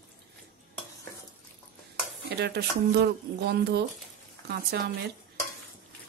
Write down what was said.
এটা একটা সুন্দর গন্ধ কাঁচা আমের।